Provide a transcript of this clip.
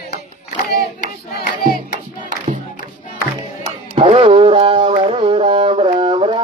Hare Ram Hare Ram Ram Ram.